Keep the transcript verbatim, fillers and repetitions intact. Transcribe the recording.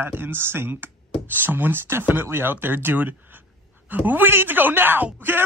In sync. Someone's definitely out there, dude. We need to go now! Okay,